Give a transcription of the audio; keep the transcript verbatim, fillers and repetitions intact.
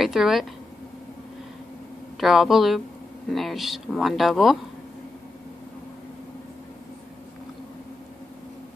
Right through it, draw up a loop, and there's one double.